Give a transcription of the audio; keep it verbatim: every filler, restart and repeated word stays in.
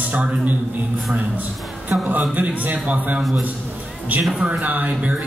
Start anew being friends. A couple, a good example I found was Jennifer and I buried.